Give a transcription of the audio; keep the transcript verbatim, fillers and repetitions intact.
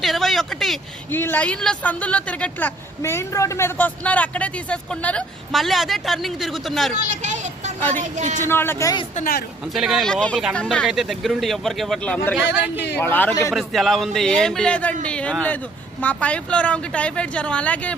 ఇరవై ఒకటి ఈ లైన్ లో సందుల్లో తిరగట్ల, మెయిన్ రోడ్డు మీదకి వస్తున్నారు, అక్కడే తీసేసుకుంటున్నారు, మళ్ళీ అదే టర్నింగ్ తిరుగుతున్నారు. అది ఇచ్చిన వాళ్ళకే ఇస్తున్నారు. అంతేగాని లోపలికి అందరికైతే దగ్గరుండి ఎవరికి ఇవ్వట్లే అందరికి. లేదండి. వాళ్ళ ఆరోగ్య పరిస్థితి ఎలా ఉంది? ఏమి ఏంటి? లేదండి, ఏం లేదు. మా పై ఫ్లోర్ ఆమెకి టైఫాయిడ్ జ్వరం, అలాగే.